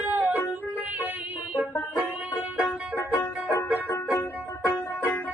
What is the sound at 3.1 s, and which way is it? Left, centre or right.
Music, left.